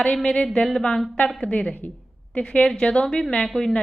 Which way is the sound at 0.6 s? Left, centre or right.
Centre.